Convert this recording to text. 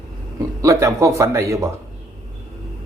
เราจำความฝันได้อยู่บ่